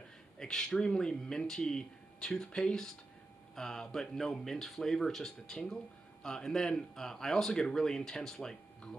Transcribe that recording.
Extremely minty toothpaste, but no mint flavor, just the tingle. And then I also get a really intense like